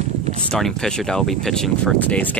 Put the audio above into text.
Starting pitcher that will be pitching for today's game.